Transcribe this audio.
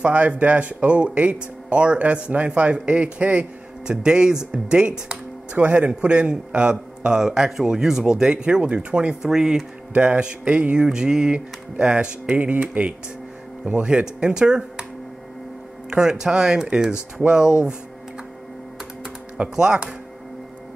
5-08 RS95AK. Today's date. Let's go ahead and put in actual usable date here. We'll do 23-AUG-88. And we'll hit enter. Current time is 12 o'clock.